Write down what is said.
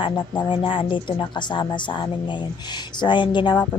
Anak namin na andito nakasama sa amin ngayon. So ayan, ginawa po.